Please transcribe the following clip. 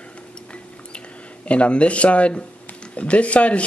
And on this side is